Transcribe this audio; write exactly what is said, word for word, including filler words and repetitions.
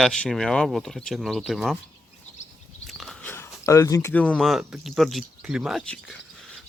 Jaśniej miała, bo trochę ciemno tutaj ma. Ale dzięki temu ma taki bardziej klimacik.